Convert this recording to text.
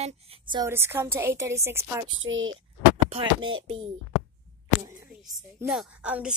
So just come to 836 Park Street, apartment B. 836? No, just.